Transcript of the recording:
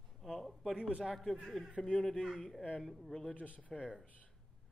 But he was active in community and religious affairs.